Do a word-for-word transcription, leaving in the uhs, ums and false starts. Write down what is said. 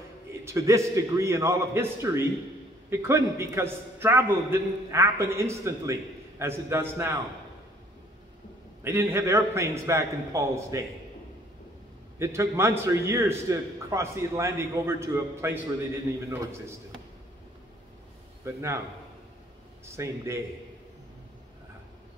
To this degree in all of history. It couldn't, because travel didn't happen instantly as it does now. They didn't have airplanes back in Paul's day. It took months or years to cross the Atlantic over to a place where they didn't even know existed. But now, same day. Uh,